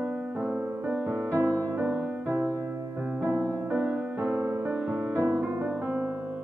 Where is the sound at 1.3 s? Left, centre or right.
Right.